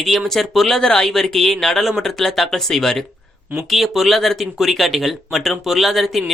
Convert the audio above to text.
நிதியமைச்சர் பொருளாதார ஆய்வறிக்கையை நாடாளுமன்றத்தில் தாக்கல் செய்வார். முக்கிய பொருளாதாரத்தின் குறிகாட்டிகள் மற்றும் பொருளாதாரத்தின்